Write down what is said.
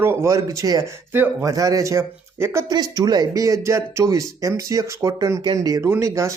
વર્ગ છે તે વધારે છે. 31 જુલાઈ 2024 MCX cotton candy રૂની ઘાસ.